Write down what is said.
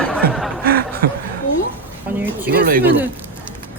어? 아니, 이걸로, 이걸로. 튀겼으면은.